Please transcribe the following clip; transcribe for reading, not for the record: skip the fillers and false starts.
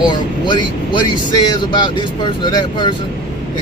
Or what he says about this person or that person.